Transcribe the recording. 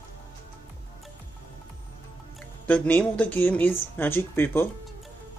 The name of the game is Magic Paper.